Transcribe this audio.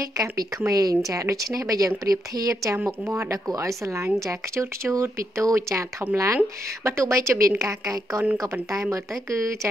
កាលពីក្មេងចា។ ដូច្នេះបើយើងប្រៀបធៀបចាមុខមាត់ដែលគួរឲ្យស្រឡាញ់ចាខ្ជូតខ្ជូតពីទូចចាធំឡើង បើទោះបីជាមានការកែកុនក៏ប៉ុន្តែមើលទៅគឺចា។